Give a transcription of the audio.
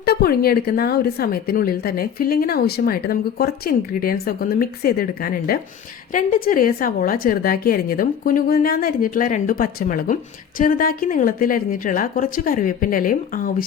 മുട്ട പുഴുങ്ങിയെടുക്കുന്ന ആ ഒരു സമയത്തിനുള്ളിൽ തന്നെ ഫില്ലിങ്ങിന് ആവശ്യമായിട്ട് നമുക്ക് കുറച്ച് ഇൻഗ്രീഡിയൻസ് ഒക്കെ ഒന്ന് മിക്സ് ചെയ്തെടുക്കാനുണ്ട്. 2 ചെറിയ സവോള ചെറുതാക്കി അരിഞ്ഞതും കുനുകുനാന്ന് അരിഞ്ഞിട്ടുള്ള 2 പച്ചമുളകും ചെറുതാക്കി നീളത്തിൽ അരിഞ്ഞിട്ടുള്ള കുറച്ച് കറിവേപ്പിന്റെ ഇലയും.